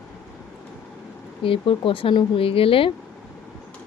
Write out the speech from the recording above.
এরপর কষানো হয়ে গেলে।